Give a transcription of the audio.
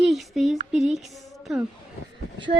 2x'teyiz. 1x. Tamam. Şöyle.